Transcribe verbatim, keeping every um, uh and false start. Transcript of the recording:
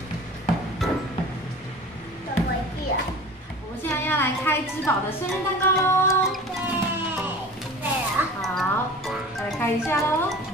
我们现在要来开芝宝的生日蛋糕喽。对，对啊。好，来开一下喽。